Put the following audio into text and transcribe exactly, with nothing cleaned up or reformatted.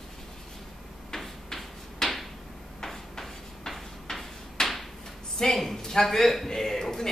せんにひゃくろくねん。